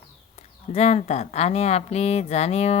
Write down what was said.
जाणतात आणि आपली जाणीव.